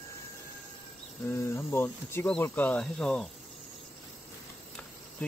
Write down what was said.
한번 찍어볼까 해서.